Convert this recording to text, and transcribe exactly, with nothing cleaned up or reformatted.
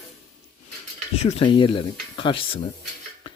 Sürten yerlerin karşısını.